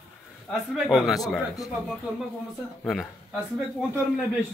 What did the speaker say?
Asilbek, Obunachilarimiz. Ko'p tortolma bo'lmasa. Mana. Asilbek, 14 million 500.